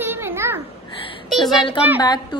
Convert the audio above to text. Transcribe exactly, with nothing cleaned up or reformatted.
Same है ना। So welcome back to.